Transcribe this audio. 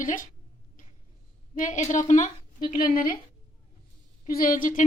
Ve etrafına dökülenleri güzelce.